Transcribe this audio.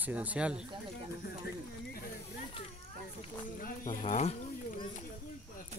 Residenciales. Ajá.